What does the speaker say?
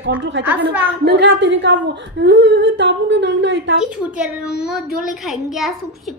Control khai ta nung kha tini kabo tabuk no nangnai ta. Kichu cherno joli khai hingke asuk si.